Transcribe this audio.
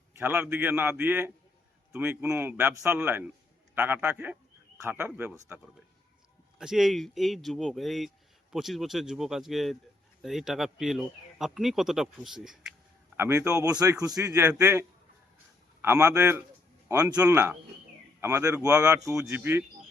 খেলার দিকে না দিয়ে তুমি কোনো ব্যবসার লাইন টাকাটাকে খাটার ব্যবস্থা করবে। আচ্ছা, এই যুবক, এই 25 বছরের যুবক আজকে এই টাকা পেলো, আপনি কতটা খুশি? আমি তো অবশ্যই খুশি, যেহেতু আমাদের অঞ্চল না, আমাদের গুয়াগাঁ 2 জিপি।